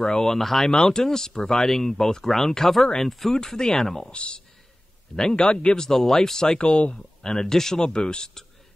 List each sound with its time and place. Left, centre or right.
0.0 s speech: centre
0.7 s speech: centre
4.1 s a man's voice: left
5.1 s a man's voice: centre
5.9 s speech: centre
6.6 s a man's voice: left
7.0 s speech: centre